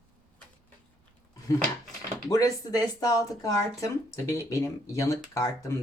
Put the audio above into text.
Burası deste altı kartım. Tabii benim yanık kartım.